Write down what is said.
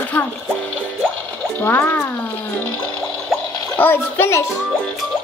Wow. Oh, it's finished.